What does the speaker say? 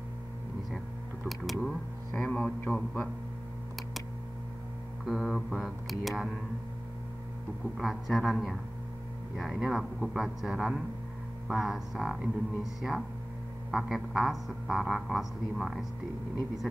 Ini saya tutup dulu. Saya mau coba ke bagian buku pelajarannya. Ya, inilah buku pelajaran bahasa Indonesia paket A setara kelas 5 SD. Ini bisa.